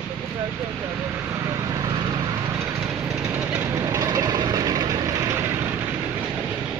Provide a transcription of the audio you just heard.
Vreau și eu să.